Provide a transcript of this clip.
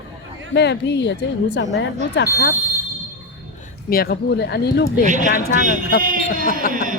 แม่พี่อะเจ๊อึ่งรู้จักไหมรู้จักครับ เมียเขาพูดเลย อันนี้ลูกเด็กการช่างอะครับ